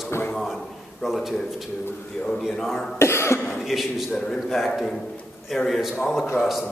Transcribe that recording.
Going on relative to the ODNR, the issues that are impacting areas all across the